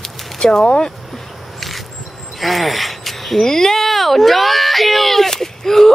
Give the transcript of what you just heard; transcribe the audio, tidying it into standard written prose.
Don't. No, don't do it.